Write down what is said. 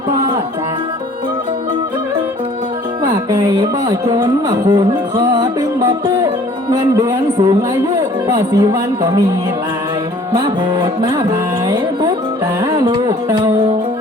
ป้อจ๋า ว่าไก่บ่จ๋น ว่าขนคอตึงบ่ปุ๊ เงินเดือนสูงอายุ ป้อศรีวรรณก็มีหลาย มาโผดมาผาย บุตต๋าลูกเต้า